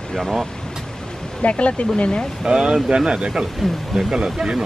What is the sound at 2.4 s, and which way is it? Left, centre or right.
Speech, right.